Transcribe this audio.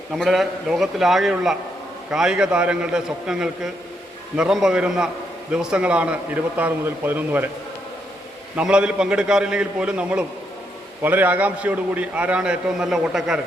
നമ്മുടെ ലോകത്തിലാകെയുള്ള കായിക താരങ്ങളുടെ സ്വപ്നങ്ങൾക്ക് നിറം പകരുന്ന ദിവസങ്ങളാണ് 26 മുതൽ 11 വരെ. നമ്മളതിൽ പങ്കെടുക്കാറില്ലെങ്കിൽ പോലും നമ്മളും വളരെ ആകാംക്ഷയോടുകൂടി ആരാണ് ഏറ്റവും നല്ല ഓട്ടക്കാരൻ.